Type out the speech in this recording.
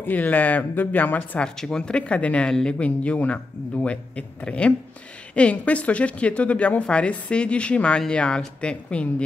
Dobbiamo alzarci con 3 catenelle, quindi 1, 2 e 3, e in questo cerchietto dobbiamo fare 16 maglie alte, quindi.